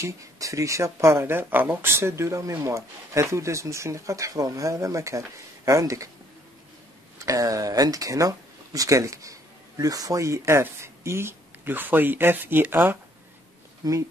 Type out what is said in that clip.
تفريشه parallèle à l'axe de la mémoire. هذو لازم زوج نقاط تحفظوهم. هذا مكان عندك هنا واش قالك؟ Le foyer F est à.